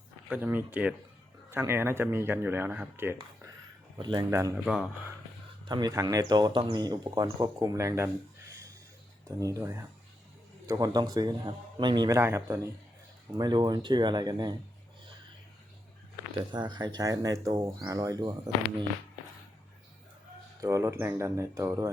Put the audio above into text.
ก็จะมีเกจช่างแอร์น่าจะมีกันอยู่แล้วนะครับ เกจ วัดแรงดันแล้วก็ ถ้ามีถังไนโตรต้องมีอุปกรณ์ควบคุมแรงดัน ตัวนี้ด้วยครับ ทุกคนต้องซื้อนะครับ ไม่มีไม่ได้ครับตัวนี้ ผมไม่รู้มันชื่ออะไรกันแน่ แต่ถ้าใครใช้ไนโตรหารอยรั่วก็ต้องมี ตัวลดแรงดันไนโตรด้วย